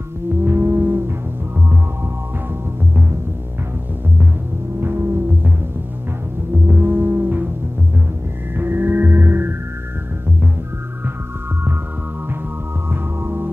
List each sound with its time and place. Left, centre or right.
0.5 s moo: right
4.7 s throbbing: right
6.7 s music: right
8.5 s music: right
13.2 s music: right